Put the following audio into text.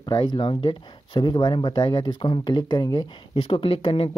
Price, launch date सभी के बारे में बताया गया। तो इसको हम क्लिक करेंगे। इसको क्लिक करने के